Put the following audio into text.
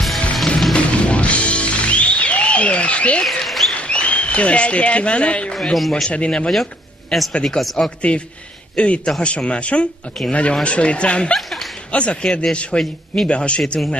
Jó estét! Jó estét kívánok! Gombos Edina vagyok, ez pedig az Aktív. Ő itt a hasonmásom, aki nagyon hasonlít rám. Az a kérdés, hogy mibe hasonlítunk, mert